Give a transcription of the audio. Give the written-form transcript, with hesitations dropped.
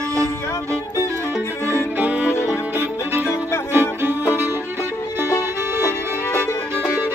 (no speech)